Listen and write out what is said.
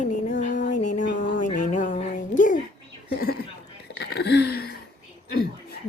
น้อยๆ น้อยๆ น้อยๆ ยื้อ